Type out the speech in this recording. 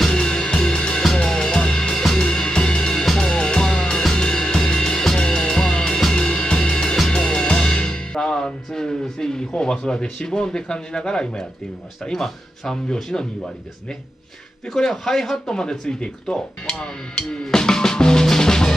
Two, three, four, one, two, three, four, one, two, three, four, one, two, three, four, one, two, three, four。バスラで四分音で感じながら今やってみました。今3拍子の2割ですね。で、これはハイハットまでついていくと、 one, two。